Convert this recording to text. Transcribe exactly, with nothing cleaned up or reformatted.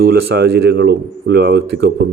സാഹചര്യങ്ങളും ആ വ്യക്തിക്കൊപ്പം.